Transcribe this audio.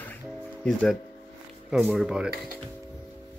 He's dead. Don't worry about it.